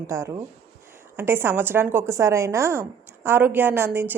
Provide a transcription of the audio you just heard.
ఉంటారు. అంటే సంవత్సరానికి ఒకసారైనా ఆరోగ్యాన్ని అందించే.